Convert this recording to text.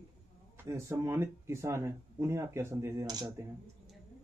सम्मानित किसान हैं, उन्हें आप क्या संदेश देना चाहते हैं?